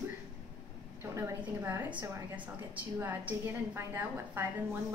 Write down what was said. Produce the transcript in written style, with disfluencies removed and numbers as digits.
Don't know anything about it, so I guess I'll get to dig in and find out what 5-in-1